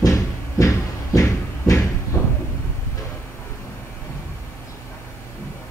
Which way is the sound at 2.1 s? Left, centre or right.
Left.